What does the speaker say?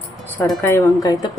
సొరకాయ వంకాయతో.